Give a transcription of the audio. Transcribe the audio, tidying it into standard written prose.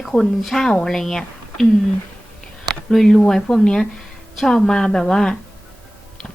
คนเช่าอะไรเงี้ย รวยๆพวกเนี้ย ชอบมาแบบว่า